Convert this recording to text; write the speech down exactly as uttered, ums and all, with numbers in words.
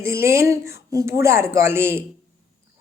দিলেন বুড়ার গলে।